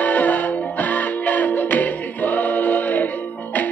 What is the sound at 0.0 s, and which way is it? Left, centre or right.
Music, left.